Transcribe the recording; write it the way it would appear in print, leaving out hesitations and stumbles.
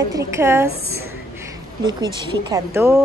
Elétricas, liquidificador.